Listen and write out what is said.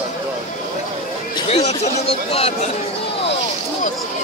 Вила — це не лопата.